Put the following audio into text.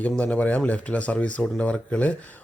തന്നെ പറയാം. ലെഫ്റ്റിലെ സർവീസ് റോഡിന്റെ വർക്കുകൾ.